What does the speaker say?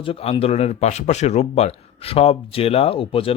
আন্দোলনের পাশাপাশি রোববার সব জেলা, উপজেলা।